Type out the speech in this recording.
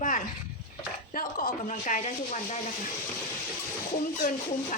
บ้าน แล้วก็ออกกำลังกายได้ทุกวันได้นะคะ คุ้มเกินคุ้มค่ะ